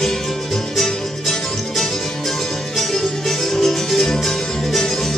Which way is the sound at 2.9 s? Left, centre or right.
Centre.